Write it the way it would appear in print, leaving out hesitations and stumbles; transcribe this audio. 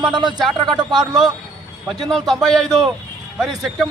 మండలం చాట్రగడ్డపాడులో 1895 మరి సెప్టెంబర్.